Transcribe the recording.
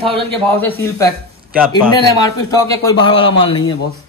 1000 के भाव से सील पैक। क्या बात है। इंडियन MRP stock है, कोई बाहर वाला माल नहीं है बॉस।